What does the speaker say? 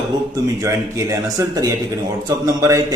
Group तुम्ही join केला नसेल तर या ठिकाणी व्हॉट्सअप नंबर आहे.